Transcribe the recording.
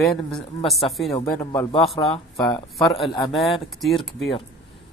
بين اما السفينة وبين اما الباخرة، ففرق الأمان كتير كبير.